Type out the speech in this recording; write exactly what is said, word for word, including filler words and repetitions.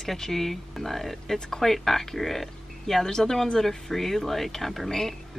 Sketchy and that it's quite accurate. Yeah, there's other ones that are free, like Campermate.